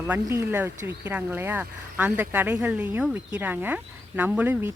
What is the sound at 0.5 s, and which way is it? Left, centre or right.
A woman's voice, right.